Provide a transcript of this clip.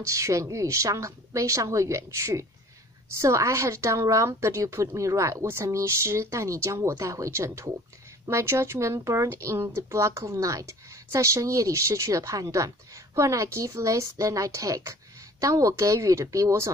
痊愈，悲伤会远去。So I had done wrong, but you put me right. 我曾迷失，但你将我带回正途。My judgment burned in the black of night，在深夜里失去了判断。When I give less than I take，当我给予的比我所